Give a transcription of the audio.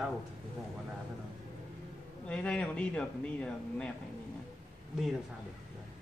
Đâu thì phải còn là thế nào? Đây đây là còn đi được nẹp hay gì nhỉ? Đi làm sao được. Đây.